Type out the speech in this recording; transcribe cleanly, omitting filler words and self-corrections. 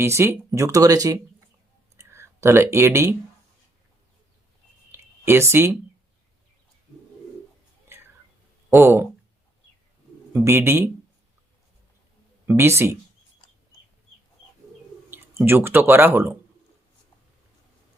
BC যুক্ত করেছি। তাহলে এডি, এসি ও বিডি, বিসি যুক্ত করা হলো।